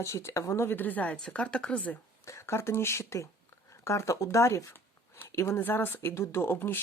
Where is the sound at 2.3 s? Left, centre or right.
Left.